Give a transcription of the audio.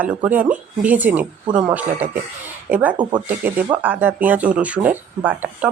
ভালো করে আমি ভেজে নেব পুরো মশলাটাকে। এবার উপর থেকে দেব আদা, পেঁয়াজ ও রসুনের বাটা।